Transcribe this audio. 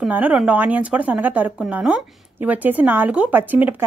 2 onions కూడా సన్నగా తరుక్కున్నాను. ఇవి వచ్చేసి 4 పచ్చిమిరపకాయలు.